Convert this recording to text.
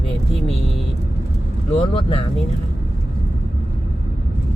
เวณที่มี รั้วลวดหนามนี้นะคะ